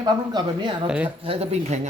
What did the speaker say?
ปั๊มรุ่นเก่าแบบนี้เราใช้สปริงแข็ง